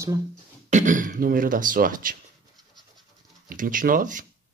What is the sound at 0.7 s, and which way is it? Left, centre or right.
Speech, right.